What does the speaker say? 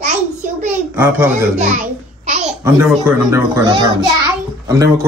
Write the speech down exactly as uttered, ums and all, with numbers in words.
I apologize, babe. I'm done recording. I'm done recording. I promise. I'm done recording.